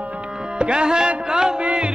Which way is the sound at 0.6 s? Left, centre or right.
Right.